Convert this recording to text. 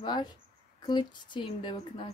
Var. Kılıç çiçeğim de bakın.